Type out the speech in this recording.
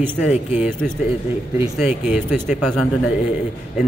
Triste de que esto esté pasando en